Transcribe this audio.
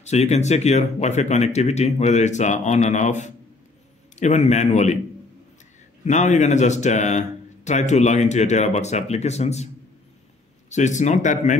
So you can check your Wi-Fi connectivity, whether it's on and off, even manually. Now you're gonna just try to log into your TeraBox applications. So it's not that many.